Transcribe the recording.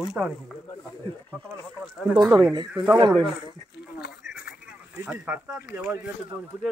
ಇಂತ ಒಂದು ಅಡುಗೆ.